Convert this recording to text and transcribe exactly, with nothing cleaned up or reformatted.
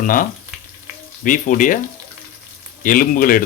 பீஃபுடைய எலும்புகளை எடுத்து.